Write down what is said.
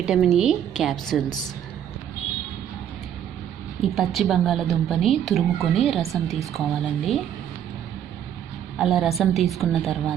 Vitamin E capsules. ఈ పచ్చి బంగాళదుంపని తురుముకొని రసం తీసుకోవాలండి. అలా రసం తీసుకున్న తర్వాత.